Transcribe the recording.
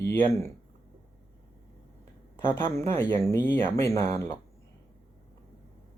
ยร ถ้าทำได้อย่างนี้ไม่นานหรอก